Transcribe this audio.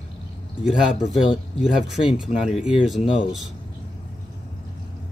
You'd have cream coming out of your ears and nose.